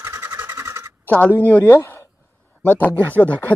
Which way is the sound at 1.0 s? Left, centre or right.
Left.